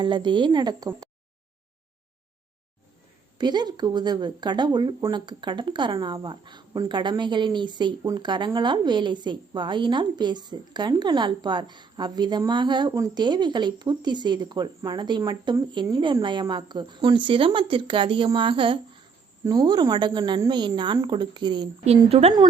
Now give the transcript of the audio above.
நல்லதே நடக்கும். பிறர்க்கு உதவு, கடவுள் உனக்கு கடன்காரனாவார். உன் கடமைகளை நீ செய். உன் கரங்களால் வேலை செய், வாயினால் பேசு, கண்களால் பார். அவ்விதமாக உன் தேவைகளை பூர்த்தி செய்து கொள். மனதை மட்டும் என்னிடம் லயமாக்கு. உன் சிரமத்திற்கு அதிகமாக 100 மடங்கு நன்மையை நான் கொடுக்கிறேன். இன்றுடன்.